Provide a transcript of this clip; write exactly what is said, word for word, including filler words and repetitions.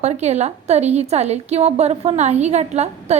केला तरीही चालेल किंवा बर्फ नाही घातला.